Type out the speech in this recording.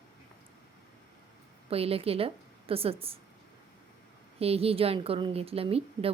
पहिलं केलं तसंच हेही जॉईन करून घेतलं मी.